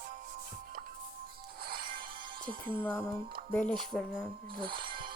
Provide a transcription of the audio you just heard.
Tek ünvanım beleş verilen rüp.